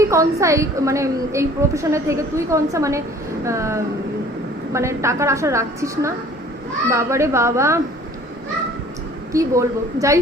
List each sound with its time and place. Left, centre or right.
0.0 s a woman's voice: centre
9.3 s a woman's voice: centre